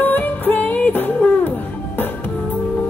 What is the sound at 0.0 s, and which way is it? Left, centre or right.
Music, left.